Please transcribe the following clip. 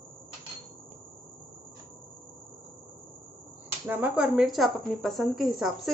नमक और मिर्च आप अपनी पसंद के हिसाब से।